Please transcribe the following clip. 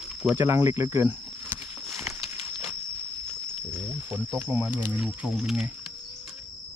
กลัวจะลังเล็กเหลือเกิน โอ้ยฝนตกลงมาด้วยไม่รู้โพรงเป็นไง